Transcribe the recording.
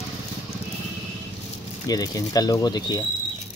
ये देखिए इनका लोगो देखिए।